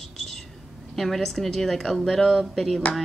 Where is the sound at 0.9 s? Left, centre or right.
Centre.